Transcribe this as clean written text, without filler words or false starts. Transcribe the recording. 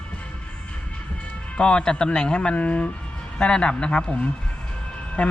ก็จัดตำแหน่งให้มันได้ระดับนะครับผม